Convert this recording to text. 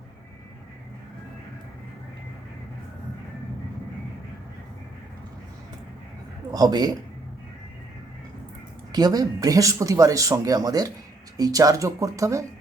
হবে কি হবে? বৃহস্পতিবারের সঙ্গে আমাদের এই 4 যোগ করতে হবে।